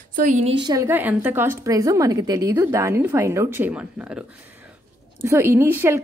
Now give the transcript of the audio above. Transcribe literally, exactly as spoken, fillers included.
So ఇనీషియల్గా ఎంత cost ప్రైజో మనకి తెలియదు, దానిని ఫైండ్ అవుట్ చేయమంటున్నారు. So initial.